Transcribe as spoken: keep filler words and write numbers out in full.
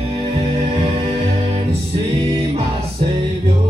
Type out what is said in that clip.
To see my Savior.